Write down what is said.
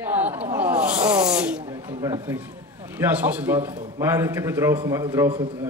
Ja, ik kan erbij, thanks. Ja, ze was in het water gevallen. Maar ik heb haar droog.